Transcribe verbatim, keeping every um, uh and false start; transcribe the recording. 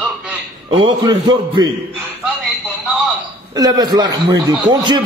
وكل يهدو ربي. لاباس الله يرحم والديك كلشي.